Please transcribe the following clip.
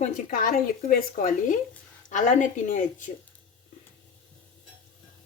కొంచెం కారం ఎక్కువ వేసుకోవాలి, అలానే తినేయచ్చు.